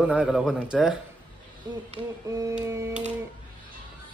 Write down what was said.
Nai ka lo hawn ang che.